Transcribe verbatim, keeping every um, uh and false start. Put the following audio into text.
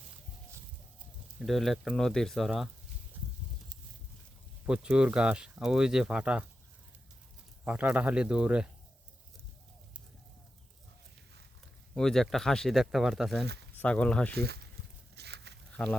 এটা হলো একটা নদীর চড়া, প্রচুর ঘাস। আর ওই যে ফাটা, ফাটাটা খালি দৌড়ে। ওই যে একটা খাসি দেখতে পারতাছেন, ছাগল খাসি খালা।